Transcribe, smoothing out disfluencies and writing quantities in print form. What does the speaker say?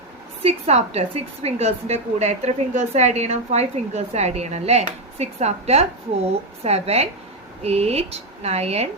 Six after, six ഫിംഗേഴ്സിന്റെ കൂടെ എത്ര fingers add ചെയ്യണം? Five fingers add ചെയ്യണം, അല്ലേ? 6 after 4, 7, 8, 9.